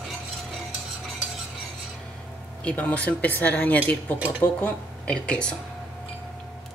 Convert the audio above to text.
Y vamos a empezar a añadir poco a poco el queso.